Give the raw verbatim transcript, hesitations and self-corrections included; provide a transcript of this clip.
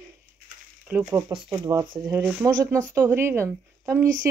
Клюква по сто двадцать. Говорит, может, на сто гривен? Там не